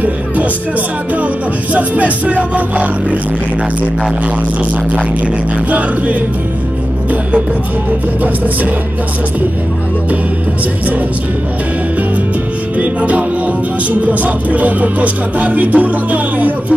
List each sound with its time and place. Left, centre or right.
1.1 s music: right
5.7 s music: right
12.7 s music: right